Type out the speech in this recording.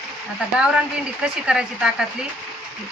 आता गावरान भेंडी कशी करायची ताकातली?